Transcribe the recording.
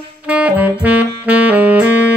(no speech)